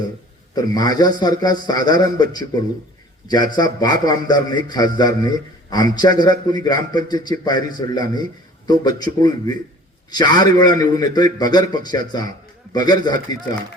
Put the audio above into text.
तर माझ्यासारखा साधारण बच्चू कडू, ज्याचा बाप आमदार नाही, खासदार नाही, आमच्या घरात कोणी ग्रामपंचायतची पायरी चढला नाही, तो बच्चू कडू 4 वेळा निवडून येतोय, बगर पक्षाचा, बगर जातीचा.